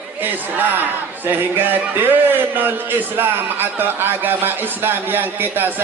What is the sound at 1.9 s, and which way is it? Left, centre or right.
A man's voice, right.